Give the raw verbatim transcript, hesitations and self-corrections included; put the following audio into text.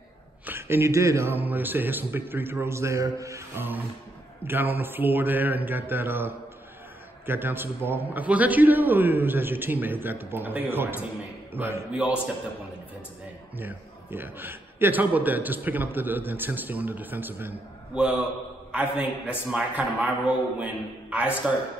And you did. Um, like I said, hit some big three throws there. Um, got on the floor there and got that. Uh, got down to the ball. Was that you there, or was that your teammate who got the ball? I think it was my teammate, but right. We all stepped up on the defensive end. Yeah, yeah. Yeah, talk about that, just picking up the, the, the intensity on the defensive end. Well, I think that's my kind of my role when I start.